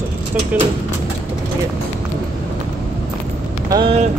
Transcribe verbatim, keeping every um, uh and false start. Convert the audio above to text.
Token. Yeah. Uh.